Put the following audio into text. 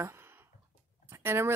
And I'm